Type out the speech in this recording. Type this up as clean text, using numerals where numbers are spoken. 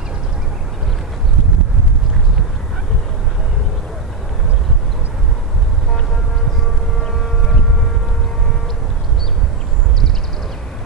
(no speech)